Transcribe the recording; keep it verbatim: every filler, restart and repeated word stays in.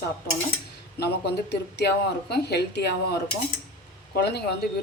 சாப்பிட்டோன்னா நமக்கு வந்து திருப்தியாகவும் இருக்கும், ஹெல்த்தியாகவும் இருக்கும். குழந்தைங்க வந்து.